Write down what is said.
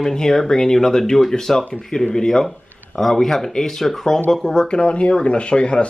In here, bringing you another do-it-yourself computer video. We have an Acer Chromebook we're working on here. We're going to show you how to